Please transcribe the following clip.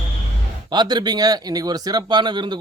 பார்த்துருப்பீங்க, இன்னைக்கு ஒரு சிறப்பான விருந்து.